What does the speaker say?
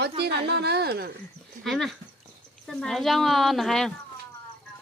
Ci los noj na. Hais mas. Zoo os, no hais.